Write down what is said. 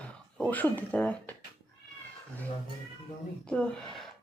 ওষুধ দিতে হবে একটা। তো।